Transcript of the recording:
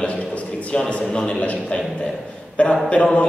Circoscrizione, se non nella città intera. Però noi